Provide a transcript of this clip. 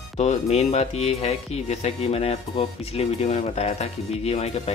तो मेन बात ये है कि जैसा कि मैंने आपको पिछले वीडियो में बताया था कि BGMI का